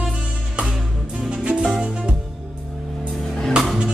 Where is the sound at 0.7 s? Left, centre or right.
Centre.